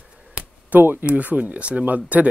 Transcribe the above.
というふうにですね、手で。